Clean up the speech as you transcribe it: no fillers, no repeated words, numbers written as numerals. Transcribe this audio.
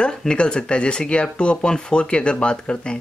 निकल सकता है। जैसे कि आप 2/4 की अगर बात करते हैं।